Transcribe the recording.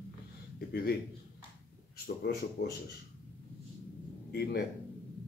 Επειδή στο πρόσωπό σας είναι